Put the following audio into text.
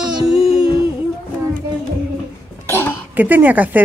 ¿Qué tenía que hacer?